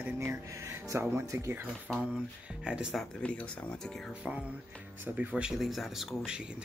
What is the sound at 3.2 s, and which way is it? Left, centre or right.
Speech, left.